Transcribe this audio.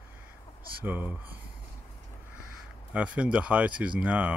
So I think the height is now.